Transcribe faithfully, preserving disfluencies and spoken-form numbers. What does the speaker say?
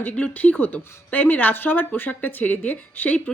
যেগুলো ঠিক হতো। তাই আমি রাজসভার পোশাকটা ছেড়ে দিয়ে সেই।